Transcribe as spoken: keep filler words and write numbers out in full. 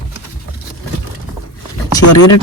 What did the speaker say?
ചെറിയൊരു.